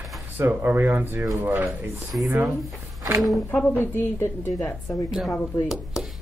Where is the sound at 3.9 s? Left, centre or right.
Left.